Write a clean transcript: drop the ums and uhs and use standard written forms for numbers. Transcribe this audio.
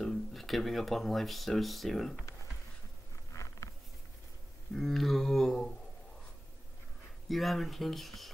Giving up on life so soon? No. You haven't changed.